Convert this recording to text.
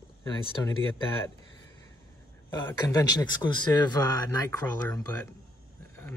And I still need to get that convention exclusive Nightcrawler, but I'm